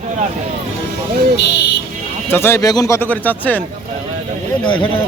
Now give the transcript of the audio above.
চাচা, এই বেগুন কত করে চাচ্ছেন? 900 টাকা।